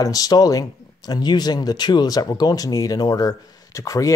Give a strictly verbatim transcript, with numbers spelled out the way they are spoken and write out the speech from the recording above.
Installing and using the tools that we're going to need in order to create.